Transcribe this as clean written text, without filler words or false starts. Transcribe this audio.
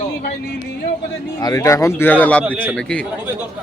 আর এটা এখন 2000 লাভ দিচ্ছে নাকি?